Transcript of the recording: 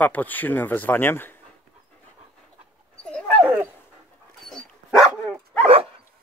Pod silnym wezwaniem.